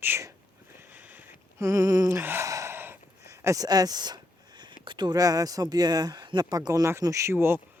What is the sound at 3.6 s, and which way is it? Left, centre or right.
Speech, right.